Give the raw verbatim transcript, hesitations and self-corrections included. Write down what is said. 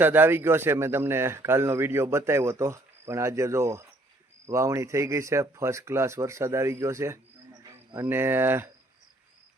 વરસાદ આવી ગયો છે. મેં તમને કાલનો વિડીયો બતાવ્યો હતો, પણ આજે જો વાવણી થઈ ગઈ છે. ફર્સ્ટ ક્લાસ વરસાદ આવી ગયો છે અને.